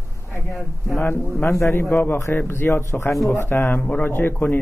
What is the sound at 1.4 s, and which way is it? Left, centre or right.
Speech, left.